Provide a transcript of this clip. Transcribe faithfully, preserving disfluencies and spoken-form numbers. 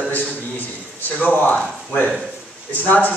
That this would be easy. So go on, live. It's not too